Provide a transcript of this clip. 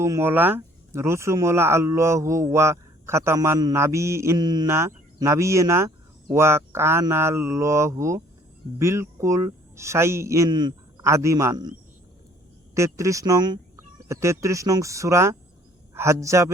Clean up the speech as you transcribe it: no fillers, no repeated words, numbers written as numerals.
রসুমলা আল্লাহু ওয়া খাতামান নাবিয়িনা ওয়া কানাল্লাহু বিলকুল শাইইন আদিমান। 33 নং সূরা হাজ্জাব।